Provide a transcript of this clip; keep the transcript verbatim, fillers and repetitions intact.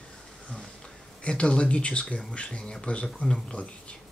Это логическое мышление по законам логики.